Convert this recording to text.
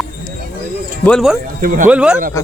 बोल बोल बोल बोल.